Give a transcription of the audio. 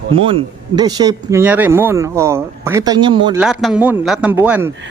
Moon. Hindi, shape. Kunyari, moon. Oh, pakita niyo moon. Lahat ng moon. Lahat ng buwan.